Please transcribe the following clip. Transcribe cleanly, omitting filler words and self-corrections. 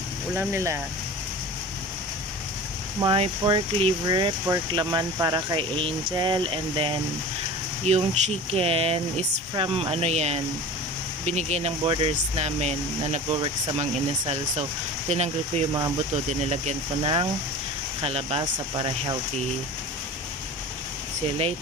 Ulam nila. May pork liver, pork laman para kay Angel, and then yung chicken is from ano yan, binigay ng borders namin na nag-work sa Mang Inasal. So, tinanggal ko yung mga buto, dinilagyan ko ng kalabasa para healthy. See you later.